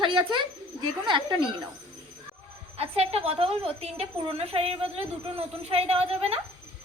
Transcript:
শাড়ি আছে, যে কোনো একটা নিয়ে নাও। আচ্ছা একটা কথা বলবো, তিনটে পুরনো শাড়ির বদলে দুটো নতুন শাড়ি দেওয়া যাবে না?